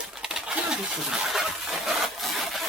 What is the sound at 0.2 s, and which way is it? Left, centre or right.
Bird, centre.